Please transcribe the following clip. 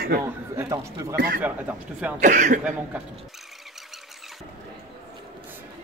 Non, attends, je peux vraiment faire. Attends, je te fais un truc vraiment carton.